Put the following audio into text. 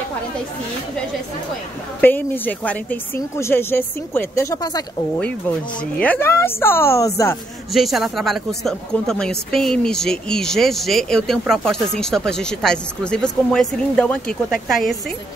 45, GG 50. PMG 45, GG 50. Deixa eu passar aqui. Oi, bom dia, gostosa! Gente, ela trabalha com tamanhos PMG e GG. Eu tenho propostas em estampas digitais exclusivas, como esse lindão aqui. Quanto é que tá esse?